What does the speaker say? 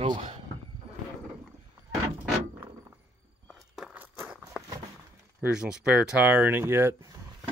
No original spare tire in it yet.